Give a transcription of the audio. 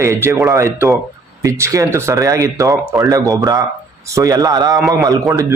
ಹೆಜ್ಜೆಗಳೆಲ್ಲ ಇತ್ತು. ಪಿಚ್ಕೆ ಅಂತೂ ಸರಿಯಾಗಿತ್ತು, ಒಳ್ಳೆ ಗೊಬ್ಬರ. ಸೊ ಎಲ್ಲ ಆರಾಮಾಗಿ ಮಲ್ಕೊಂಡಿದ್ವಿ.